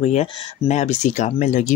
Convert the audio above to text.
गई है, मैं अब इसी काम में लगी।